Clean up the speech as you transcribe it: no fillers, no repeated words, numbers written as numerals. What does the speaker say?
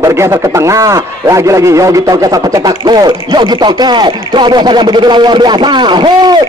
Bergeser ke tengah, lagi-lagi Yogi Toke sang pencetak gol. Yogi Toke, terobosan yang begitu luar biasa.